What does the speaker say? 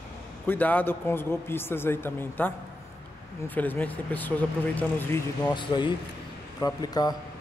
Cuidado com os golpistas aí também, tá? Infelizmente tem pessoas aproveitando os vídeos nossos aí para aplicar.